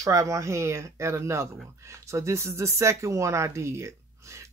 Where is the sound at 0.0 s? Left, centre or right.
Right.